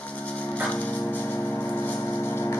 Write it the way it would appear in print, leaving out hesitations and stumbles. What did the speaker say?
(no speech)